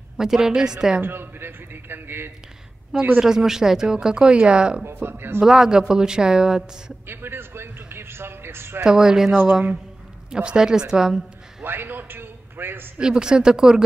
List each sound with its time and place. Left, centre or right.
0.2 s speech: centre
1.0 s a man's voice: right
3.2 s speech: centre
4.8 s a man's voice: right
5.4 s speech: centre
7.1 s a man's voice: right
8.8 s speech: centre
10.3 s speech: centre
11.6 s a sound: right
13.0 s speech: centre